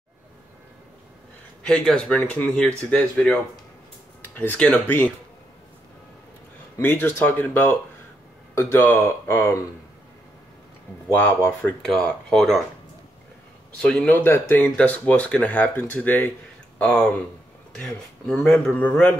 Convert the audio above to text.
Hey guys, Brandon Kinlan here. Today's video is gonna be me just talking about the wow, I forgot. Hold on. So you know that thing that's what's gonna happen today? Damn, remember.